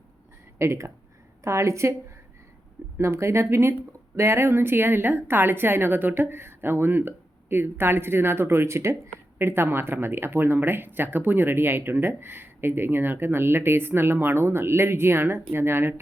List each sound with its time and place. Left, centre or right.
0.6 s a woman's voice: right
3.0 s a woman's voice: right